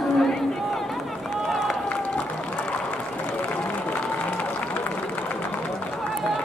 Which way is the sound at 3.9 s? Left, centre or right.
Left.